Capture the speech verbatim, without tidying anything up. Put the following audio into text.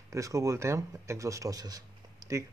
तो इसको बोलते हैं हम एक्सोस्टोसिस, ठीक।